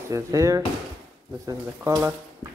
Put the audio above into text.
This is here. This is the color.